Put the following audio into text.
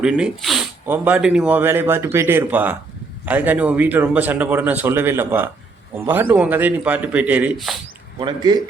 அப்படின்னு உன் பாட்டு நீ உன் வேலையை பார்த்து போயிட்டே இருப்பா. அதுக்காண்டி உன் வீட்டில் ரொம்ப சண்டை போட நான் சொல்லவே இல்லைப்பா. உன் பாட்டு உன் கதையை நீ பாட்டு போயிட்டே இரு. உனக்கு.